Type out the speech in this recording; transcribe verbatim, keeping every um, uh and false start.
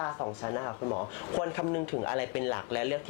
ตาสองชั้นนะคะคุณหมอควรคำนึงถึงอะไรเป็นหลักและเลือก